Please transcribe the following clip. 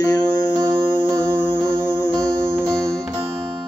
Oy.